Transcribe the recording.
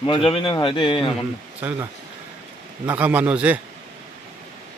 Morcha bi na khai de, aman. Sabi na. Naga manu ase.